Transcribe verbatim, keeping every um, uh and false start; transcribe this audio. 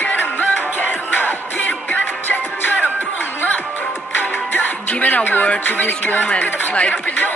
Give an award to this woman, like.